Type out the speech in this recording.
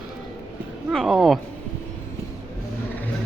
No.